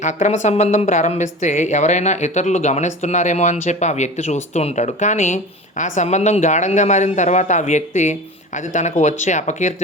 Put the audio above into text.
అక్రమ సంబంధం ప్రారంభిస్తే ఎవరైనా ఇతరులు గమనిస్తున్నారేమో అని చెప్పి ఆ వ్యక్తి చూస్తూ ఉంటాడు. కానీ ఆ సంబంధం గాఢంగా మారిన తర్వాత ఆ వ్యక్తి అది తనకు వచ్చే అపకీర్తి.